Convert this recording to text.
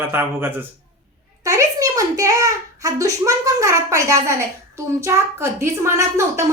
ताप उगाचच. तरीच मी म्हणते, हा दुश्मन कोण घरात पैदा झालाय? तुमच्या कधीच मनात नव्हतं.